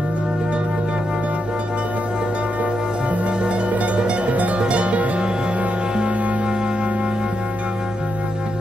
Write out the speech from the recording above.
(no speech)